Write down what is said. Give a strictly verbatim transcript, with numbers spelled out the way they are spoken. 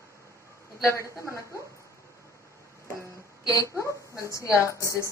ఇట్లా పెడితే మనకు కేకు మంచిగా వచ్చేస్తుంది.